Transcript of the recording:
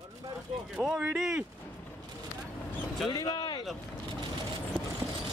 ओ VD. VD भाई।